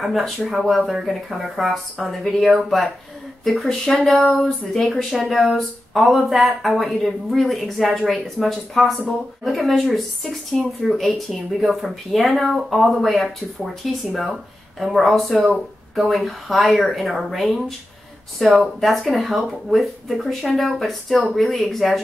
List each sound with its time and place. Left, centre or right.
0.0 s speech: centre